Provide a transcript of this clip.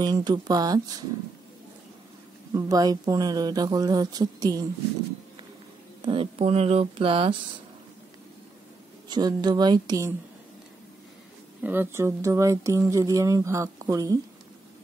Into 5 by 15, এটা করলে হচ্ছে 3। তাহলে 15 প্লাস 14 বাই 3। এবার 14 বাই 3 যদি আমি ভাগ করি।